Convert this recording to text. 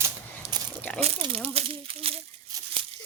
എനിക്കാണെങ്കിൽ തിന്നാൻ.